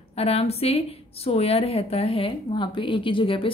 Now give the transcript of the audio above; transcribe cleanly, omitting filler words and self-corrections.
आराम से सोया रहता है वहाँ पे, एक ही जगह पे।